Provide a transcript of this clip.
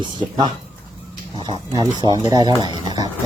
40เนาะ นะครับ หน้าที่สองจะได้เท่าไหร่นะครับ